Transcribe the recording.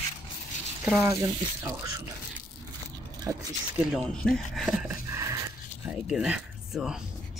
Tragen ist auch schon. Hat sich's gelohnt, ne? Eigene. So.